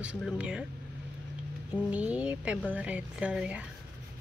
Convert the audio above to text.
Sebelumnya. Ini Pebble Leather ya.